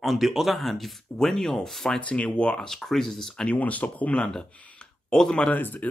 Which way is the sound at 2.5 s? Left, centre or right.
Centre.